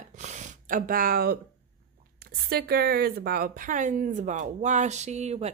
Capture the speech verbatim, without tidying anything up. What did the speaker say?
About stickers, about pens, about washi, whatever.